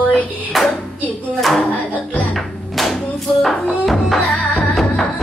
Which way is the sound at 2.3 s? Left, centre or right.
Centre.